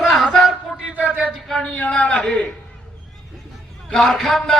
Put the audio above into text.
1000 कोटीचा त्या ठिकाणी येणार आहे. कारखानदार.